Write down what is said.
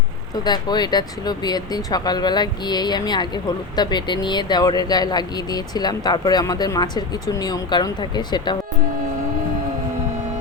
তো দেখো, এটা ছিল বিয়ের দিন সকালবেলা। গিয়েই আমি আগে হলুদটা বেটে নিয়ে দেওরের গায়ে লাগিয়ে দিয়েছিলাম। তারপরে আমাদের মাছের কিছু নিয়মকানুন থাকে, সেটা।